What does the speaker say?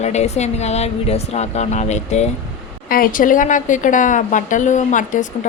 Days అయింది కదా videos రాక నావైతే. యాక్చువల్గా నాకు ఇక్కడ బట్టలు మడతేసుకుంటా.